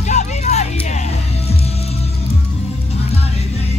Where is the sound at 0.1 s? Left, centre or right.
Left.